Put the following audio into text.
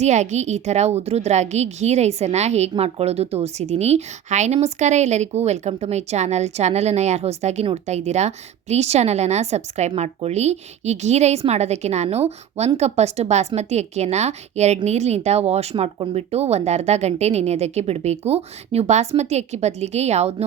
ಈಸಿಯಾಗಿ ಈ ಥರ ಉದ್ರುದ್ರಾಗಿ ಘೀ ರೈಸನ್ನು ಹೇಗೆ ಮಾಡ್ಕೊಳ್ಳೋದು ತೋರಿಸಿದ್ದೀನಿ. ಹಾಯ್, ನಮಸ್ಕಾರ ಎಲ್ಲರಿಗೂ, welcome to my channel. ಚಾನಲನ್ನು ಯಾರು ಹೊಸದಾಗಿ ನೋಡ್ತಾ ಇದ್ದೀರಾ, ಪ್ಲೀಸ್ ಚಾನಲನ್ನು ಸಬ್ಸ್ಕ್ರೈಬ್ ಮಾಡ್ಕೊಳ್ಳಿ. ಈ ಘೀ ರೈಸ್ ಮಾಡೋದಕ್ಕೆ ನಾನು 1 ಕಪ್ಪಷ್ಟು ಬಾಸ್ಮತಿ ಅಕ್ಕಿಯನ್ನು 2 ನೀರಿನಿಂದ ವಾಶ್ ಮಾಡ್ಕೊಂಡ್ಬಿಟ್ಟು ಒಂದು ಅರ್ಧ ಗಂಟೆ ನೆನೆಯೋದಕ್ಕೆ ಬಿಡಬೇಕು. ನೀವು ಬಾಸ್ಮತಿ ಅಕ್ಕಿ ಬದಲಿಗೆ ಯಾವುದನ್ನೋ